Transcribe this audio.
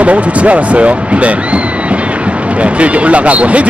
너무 좋지가 않았어요. 네. 네, 길게 올라가고 헤드.